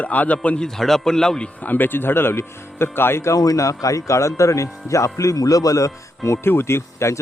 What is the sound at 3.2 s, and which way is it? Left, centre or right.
Speech, left.